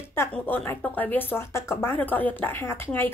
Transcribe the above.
ទឹកបងប្អូនអាចទុកឲ្យវាស្រស់ទឹកក៏បានឬក៏យកទៅដាក់ហាថ្ងៃ។